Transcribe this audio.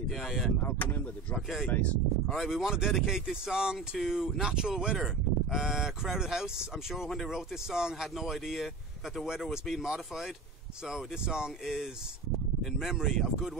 Yeah. I'll come in with a drop on the bass. All right, we want to dedicate this song to natural weather. Crowded House, I'm sure when they wrote this song, had no idea that the weather was being modified. So this song is in memory of good